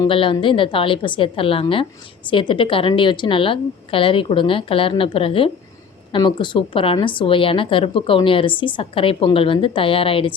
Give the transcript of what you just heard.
பொங்கலில் வந்து இந்த தாளிப்பை சேர்த்துடலாங்க. சேர்த்துட்டு கரண்டி வச்சு நல்லா கிளறி கொடுங்க. கிளறின பிறகு நமக்கு சூப்பரான சுவையான கருப்பு கவுனி அரிசி சர்க்கரை பொங்கல் வந்து தயாராகிடுச்சு.